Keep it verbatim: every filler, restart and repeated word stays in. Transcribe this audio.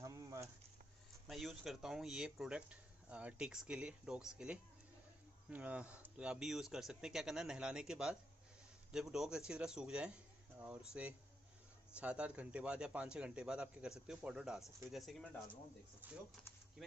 हम मैं यूज़ करता हूँ ये प्रोडक्ट टिक्स के लिए, डॉग्स के लिए, तो आप भी यूज़ कर सकते हैं। क्या करना है, नहलाने के बाद जब डॉग्स अच्छी तरह सूख जाएँ और उसे सात आठ घंटे बाद या पाँच छः घंटे बाद आप क्या कर सकते हो, पाउडर डाल सकते हो। जैसे कि मैं डाल रहा हूँ, देख सकते हो कि मैं।